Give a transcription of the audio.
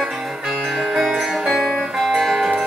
(no speech)